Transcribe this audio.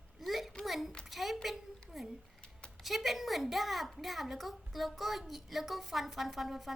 เหมือนใช้เป็นเหมือนดาบแล้วก็ฟันฟันฟันฟันฟัน